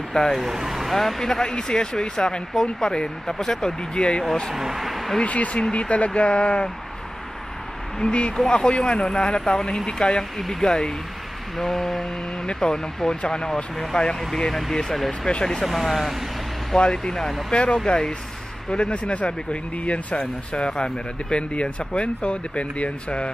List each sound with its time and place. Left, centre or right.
0.4 s speech: centre
0.9 s speech: centre; by 4.2 s left
4.6 s speech: centre
5.2 s speech: left
8.0 s speech: left
15.6 s speech: centre
16.7 s speech: centre